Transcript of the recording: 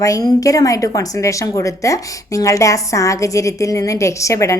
ഭയങ്കരമായിട്ട് കോൺസെൻട്രേഷൻ കൊടുത്ത് നിങ്ങളുടെ ആ സാഹചര്യത്തിൽ നിന്ന് രക്ഷപ്പെടാൻ.